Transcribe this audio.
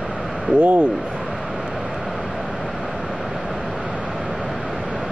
Wow.